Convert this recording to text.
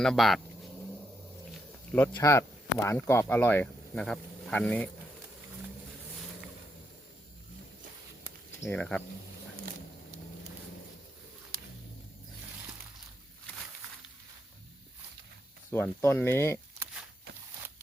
นบาท รสชาติหวานกรอบอร่อยนะครับ พันธุ์นี้ นี่แหละครับ ส่วนต้นนี้